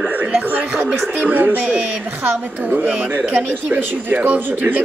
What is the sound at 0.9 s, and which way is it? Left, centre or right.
Speech, right.